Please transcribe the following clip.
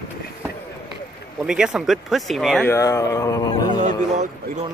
Let me get some good pussy, man. Oh, yeah. Are you doing?